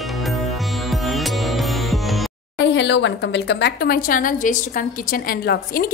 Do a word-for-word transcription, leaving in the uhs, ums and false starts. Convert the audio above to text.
Hi, hello, வணக்கம். Welcome back to my channel Jai Srikanth kitchen and vlogs. இன்னைக்கு